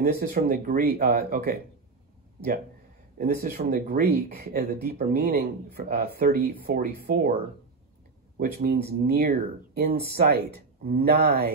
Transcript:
And this is from the Greek, And this is from the Greek, the deeper meaning, 3044, which means near, in sight, nigh.